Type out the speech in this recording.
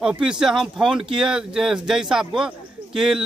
Office से हम phone किए जय साहब को कि।